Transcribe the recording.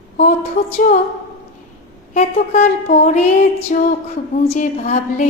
অথচ এতকাল পরে চোখ বুজে ভাবলে।